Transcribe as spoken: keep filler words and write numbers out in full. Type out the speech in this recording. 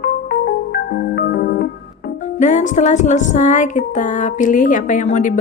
Dan setelah selesai, kita pilih apa yang mau dibeli.